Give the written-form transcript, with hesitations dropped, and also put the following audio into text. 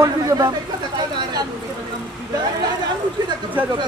दीजिए मैम।